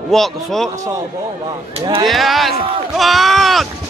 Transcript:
What the fuck? That's all ball, that. Yeah. Yes! Come on!